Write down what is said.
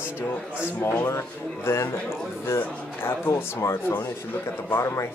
Still smaller than the Apple smartphone. If you look at the bottom right